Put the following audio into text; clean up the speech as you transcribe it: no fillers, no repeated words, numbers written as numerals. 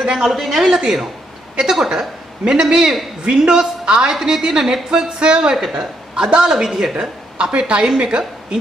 දැන් අලුතෙන් ඇවිල්ලා තියෙනවා. එතකොට මෙන්න මේ Windows ආයතනයේ තියෙන network server එකට අදාළ විදිහට අපේ ටයිම් එක.